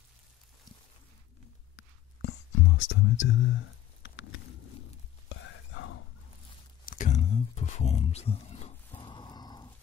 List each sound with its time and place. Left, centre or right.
1.4 s whispering: left
6.9 s speech: left